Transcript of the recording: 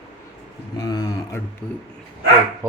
അടുപ്പ്.